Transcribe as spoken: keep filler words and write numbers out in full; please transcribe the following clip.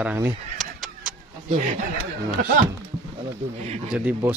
Sekarang nih. Jadi bos.